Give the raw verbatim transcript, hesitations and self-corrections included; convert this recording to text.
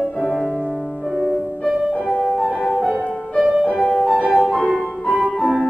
(no speech)